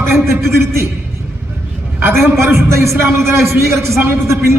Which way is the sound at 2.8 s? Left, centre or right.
Right.